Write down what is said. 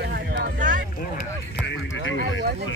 Or anything to do with it.